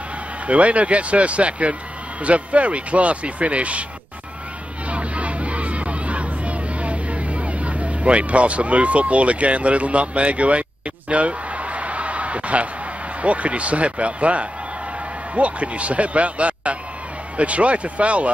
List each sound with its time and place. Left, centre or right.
0.5 s speech: right
4.8 s hubbub: right
11.1 s a sound: right
13.2 s speech: right